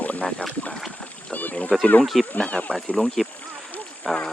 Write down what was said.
นะครับ แต่วันนี้ผมก็สิลงคลิปนะครับ อาจสิลงคลิป